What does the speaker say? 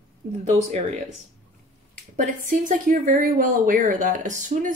Those areas. But it seems like you're very well aware that as soon as